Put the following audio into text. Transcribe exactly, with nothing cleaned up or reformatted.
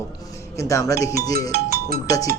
কিন্তু আমরা দেখি যে উল্টা চিত্র।